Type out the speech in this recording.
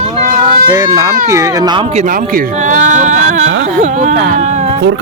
এর নাম কি? এর নাম কি? নাম কি? হ্যাঁ?